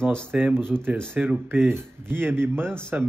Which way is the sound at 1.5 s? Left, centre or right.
Right.